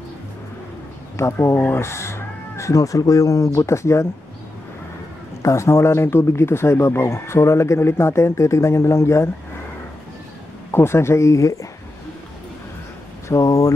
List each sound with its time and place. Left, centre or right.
1.1 s speech: left
5.4 s speech: left
10.7 s speech: left
13.3 s speech: left